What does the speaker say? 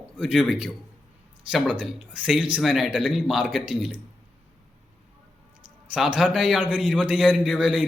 രൂപയ്ക്കോ ശമ്പളത്തിൽ സെയിൽസ്മാനായിട്ട് അല്ലെങ്കിൽ മാർക്കറ്റിങ്ങിൽ. സാധാരണ ഈ ആൾക്കാർ 25,000 രൂപയിലെ.